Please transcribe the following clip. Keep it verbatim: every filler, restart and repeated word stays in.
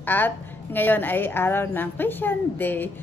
At ngayon ay araw ng Christian Day.